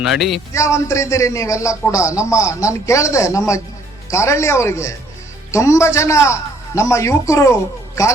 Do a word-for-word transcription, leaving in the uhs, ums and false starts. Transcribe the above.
ಮಾತನಾಡಿ, ವಿದ್ಯಾವಂತರಿದ್ದೀರಿ ನೀವೆಲ್ಲ ಕೂಡ. ನಮ್ಮ ನಾನು ಕೇಳಿದೆ ನಮ್ಮ ಕಾರಳ್ಳಿ ಅವರಿಗೆ, ತುಂಬ ಜನ ನಮ್ಮ ಯುವಕರು.